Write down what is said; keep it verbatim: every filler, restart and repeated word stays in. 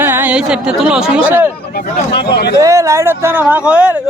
হ্যাঁ, এই সাইড থেকে তুলো, সমস্যা। এ লাইট না ভাগ হয়ে।